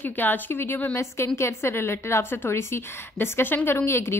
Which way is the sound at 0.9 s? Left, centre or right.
Left.